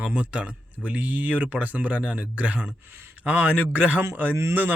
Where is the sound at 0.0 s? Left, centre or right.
Right.